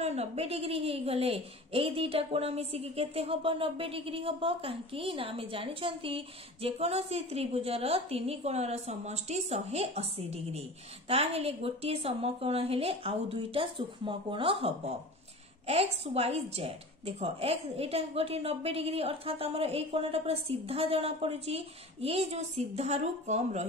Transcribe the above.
90 degree ହେଇଗଲେ ଏଇ ଦିଟା କୋଣ ମିଶିକି କେତେ ହବ? 90 ଡିଗ୍ରୀ ହବ। କାହିଁକି ନା ଆମେ ଜାଣିଛନ୍ତି ଯେକୌଣସି ତ୍ରିଭୁଜର ତିନି କୋଣର ସମଷ୍ଟି 180 ଡିଗ୍ରୀ। ତାହେଲେ ଗୋଟିଏ ସମକୋଣ ହେଲେ ଆଉ ଦୁଇଟା ସୂକ୍ଷ୍ମ କୋଣ ହବ। XYZ ଦେଖ, ଏକ୍ସ ଏଇଟା ଗୋଟିଏ 90 ଡିଗ୍ରୀ, ଅର୍ଥାତ୍ ଆମର ଏଇ କୋଣଟା ପୁରା ସିଧା ଜଣା ପଡୁଛି। ଇଏ ଯୋଉ ସିଧାରୁ କମ।